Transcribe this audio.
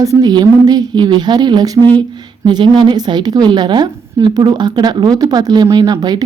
ఏముంది? ఈ విహారీ లక్ష్మి నిజంగానే సైట్కి వెళ్ళారా? ఇప్పుడు అక్కడ లోతుపాతులు ఏమైనా బయటకు